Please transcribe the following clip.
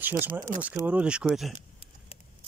Сейчас мы на сковородочку это.